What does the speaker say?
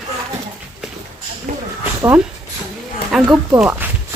അപ്പം ഞങ്ങൾക്ക് പോവാം.